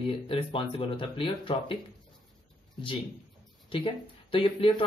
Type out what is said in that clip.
लिए रिस्पॉन्सिबल होता है, प्लियोट्रॉपिक जीन, ठीक है। तो ये प्लियोट्रॉपिक